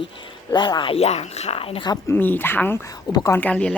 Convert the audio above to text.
หลายๆอย่างขายนะครับ มีทั้งอุปกรณ์การเรียน